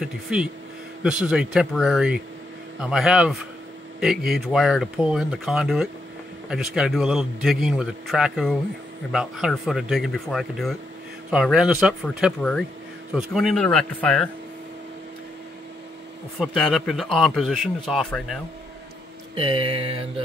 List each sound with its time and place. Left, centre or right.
0.0 s a man's voice: centre
16.3 s a man's voice: centre
19.3 s a sound: right